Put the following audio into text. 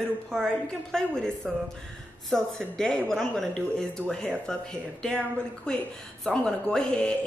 Middle part, you can play with it some. So today what I'm gonna do is do a half up, half down really quick. So I'm gonna go ahead.